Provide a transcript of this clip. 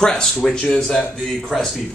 Crest, which is at the Cresty.